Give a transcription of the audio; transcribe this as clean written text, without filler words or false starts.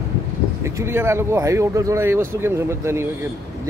actually યાર, આ લોકો હાઈવે હોટલવાળા એ વસ્તુ કેમ સમજતા નહીં હોય કે જે